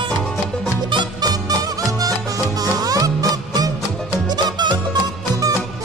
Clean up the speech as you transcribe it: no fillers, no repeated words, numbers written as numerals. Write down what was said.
(no speech)